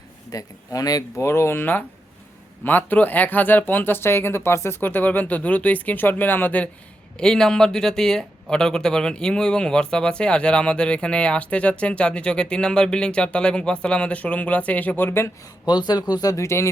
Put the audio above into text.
দেখেন অনেক বড় ওড়না, মাত্র 1050 টাকায় কিন্তু পারচেস করতে পারবেন। তো দ্রুত স্ক্রিনশট মেরে আমাদের এই নাম্বার দুইটাতে অর্ডার করতে পারবেন, ইমো এবং হোয়াটসঅ্যাপ আছে। আর যারা আমাদের এখানে আসতে চাচ্ছেন, চাঁদনি চকের 3 নাম্বার বিল্ডিং, 4তলা এবং 5তলা আমাদের শোরুমগুলো আছে, এসে পড়বেন। হোলসেল খুচরা দুইটাই।